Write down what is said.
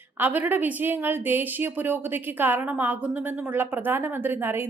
അവരുടെ വിജയങ്ങൾ ദേശീയ പുരോഗതിക്ക് കാരണമാകുന്നുവെന്നുമുള്ള പ്രധാനമന്ത്രി നരേന്ദ്ര.